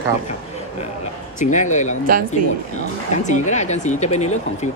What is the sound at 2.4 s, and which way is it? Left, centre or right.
Speech, right.